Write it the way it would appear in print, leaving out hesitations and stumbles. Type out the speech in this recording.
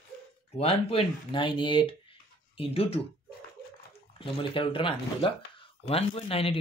1.98 into 2। ल, मैले क्यालकुलेटरमा हानिदिन्छु। ल, 1.98।